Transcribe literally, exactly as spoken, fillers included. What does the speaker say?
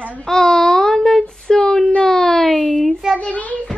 Oh, that's so nice. So the